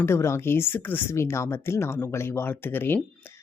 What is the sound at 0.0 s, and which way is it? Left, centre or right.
A woman's voice, left.